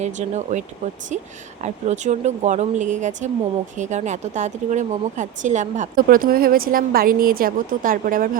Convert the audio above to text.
জন্য ওয়েট করছি। আর প্রচণ্ড গরম লেগে গেছে মোমো খেয়ে, কারণ এত তাড়াতাড়ি করে মোমো খাচ্ছিলাম। তো প্রথমে ভেবেছিলাম বাড়ি নিয়ে যাব, তো তারপরে আবার।